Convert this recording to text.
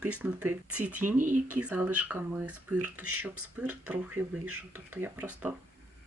Тиснути ці тіні, які залишками спирту, щоб спирт трохи вийшов. Тобто я просто.